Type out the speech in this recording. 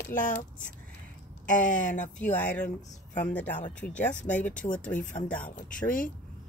Quicklots and a few items from the Dollar Tree, just maybe 2 or 3 from Dollar Tree.